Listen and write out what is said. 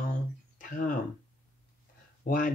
Time. Why